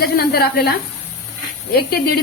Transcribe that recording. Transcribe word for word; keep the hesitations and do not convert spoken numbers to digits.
त्याच्यानंतर आपल्याला एक ते दीड.